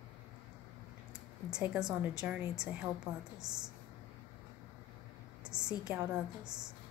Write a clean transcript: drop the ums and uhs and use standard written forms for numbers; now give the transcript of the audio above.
And take us on a journey to help others, to seek out others.